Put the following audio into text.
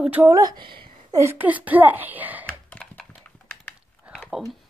Controller. Let's just play.